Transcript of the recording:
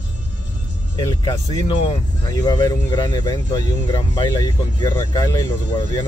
El casino, ahí va a haber un gran evento, allí un gran baile allí con Tierra Cali y los Guardianes.